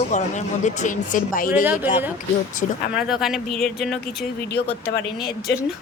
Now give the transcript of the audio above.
গরমের মধ্যে ট্রেন্ডসের বাইরে এটা বিক্রি হচ্ছিল। আমরা তো ওখানে ভিড়ের জন্য কিছুই ভিডিও করতে পারিনি, এর জন্য।